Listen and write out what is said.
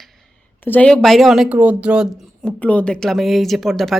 তো যাই হোক, বাইরে অনেক রোদ রোদ উঠলো দেখলাম, এই যে পর্দা।